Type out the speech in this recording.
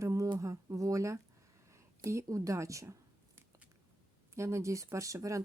Перемога, воля і удача. Я надіюсь, перший варіант.